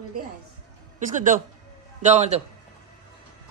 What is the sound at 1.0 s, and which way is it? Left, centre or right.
A man's voice, right.